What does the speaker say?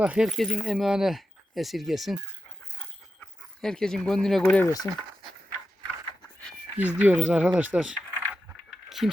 Herkesin emeğine esirgesin. Herkesin gönlüne göre versin. İzliyoruz arkadaşlar.